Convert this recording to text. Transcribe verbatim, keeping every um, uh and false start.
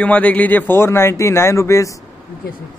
Puma देख लीजिए, four ninety nine rupees.